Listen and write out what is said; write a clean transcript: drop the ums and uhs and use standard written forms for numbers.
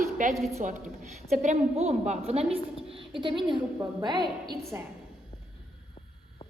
25%. Це прям бомба. Вона містить вітаміни групи В і С.